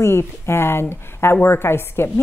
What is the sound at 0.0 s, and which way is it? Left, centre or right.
Speech, left.